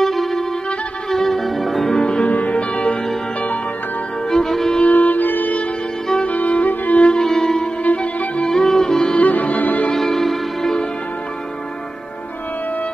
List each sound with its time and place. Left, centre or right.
0.0 s music: centre
1.9 s music: centre
2.2 s music: left
4.3 s music: centre
4.8 s music: left
6.2 s music: left
7.2 s music: centre
7.8 s music: left
8.5 s music: centre
9.1 s music: left
9.9 s music: centre